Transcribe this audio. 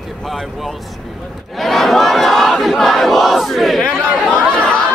Occupy Wall Street. And I want to occupy Wall Street. And I want to